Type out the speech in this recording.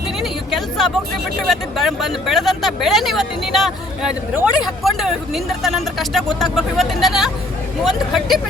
ಕೆಲಸ ಬೋಗ್ಸಿ ಬಿಟ್ಟು ಇವತ್ತು ಬೆಳೆದಂಥ ಬೆಳೆನ ಇವತ್ತಿನ ದಿನ ರೋಡಿಗೆ ಹಾಕೊಂಡು ನಿಂದಿರ್ತಾನಂದ್ರೆ ಕಷ್ಟ ಗೊತ್ತಾಗ್ಬೇಕು. ಇವತ್ತಿನ ಒಂದು ಕಡ್ಡಿ.